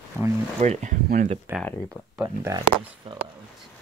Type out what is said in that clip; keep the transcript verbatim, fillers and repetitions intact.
One, one of the battery button batteries fell out.